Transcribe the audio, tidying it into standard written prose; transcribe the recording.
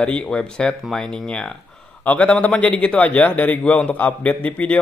Dari website miningnya. Oke teman-teman, jadi gitu aja dari gua untuk update di video.